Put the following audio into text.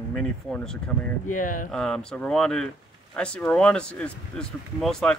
Many foreigners are coming here. Yeah. So Rwanda, I see Rwanda is most likely.